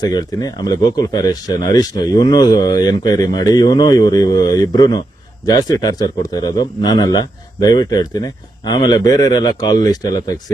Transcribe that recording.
ಹೇಳ್ತೀನಿ. ಆಮೇಲೆ ಗೋಕುಲ್ ಪ್ಯಾರಿಶ್ ಹರೀಶ್ ಇವನು ಎನ್ಕ್ವೈರಿ ಮಾಡಿ. ಇವನು ಇವರು ಇಬ್ರು ಜಾಸ್ತಿ ಟಾರ್ಚರ್ ಕೊಡ್ತಾ ಇರೋದು, ನಾನಲ್ಲ, ದಯವಿಟ್ಟು ಹೇಳ್ತೀನಿ. ಆಮೇಲೆ ಬೇರೆಯವರೆಲ್ಲ ಕಾಲ್ ಲಿಸ್ಟ್ ಎಲ್ಲ ತೆಗ್ಸಿ.